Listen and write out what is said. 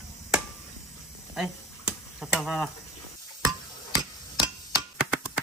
哎，这饭饭了。